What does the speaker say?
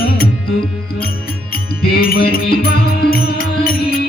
दुःख देव निवारी.